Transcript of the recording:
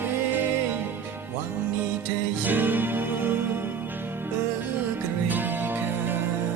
Wang ni te yu, Gvray kaq.